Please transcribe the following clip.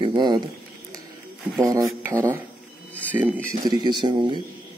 के बाद 12 18 सेम इसी तरीके से होंगे।